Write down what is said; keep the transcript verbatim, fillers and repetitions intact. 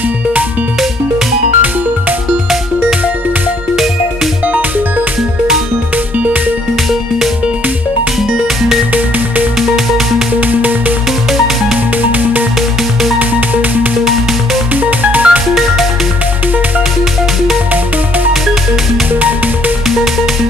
(no speech)